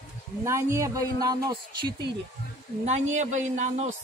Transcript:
На небо и на нос 4. На небо и на нос.